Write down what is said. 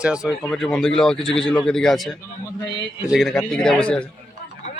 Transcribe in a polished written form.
সবাই কমিটির বন্ধুগুলো, কিছু কিছু লোক এদিকে আছে। এই যেখানে কার্তিক দা বসে আছে।